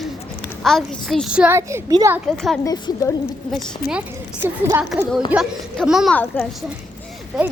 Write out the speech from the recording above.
Arkadaşlar, şu an bir dakika kaldı videonun bitmesine. 0 dakika oluyor. Tamam arkadaşlar. Ve